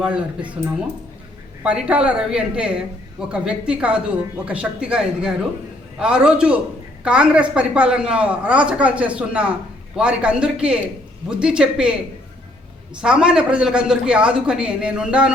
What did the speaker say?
వాళ్ళు అర్పిస్తున్నాము. పరిటాల రవి అంటే ఒక వ్యక్తి కాదు, ఒక శక్తిగా ఎదిగారు. ఆ రోజు కాంగ్రెస్ పరిపాలనలో అరాచకాలు చేస్తున్న వారికి అందరికీ బుద్ధి చెప్పి సామాన్య ప్రజలకు అందరికీ ఆదుకొని నేనుండాను.